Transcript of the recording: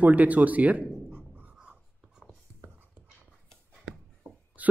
Voltage source here. So